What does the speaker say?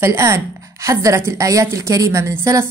فالآن حذرت الآيات الكريمة من ثلاث.